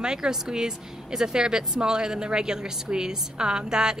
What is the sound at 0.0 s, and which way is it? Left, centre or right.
A woman's voice, right.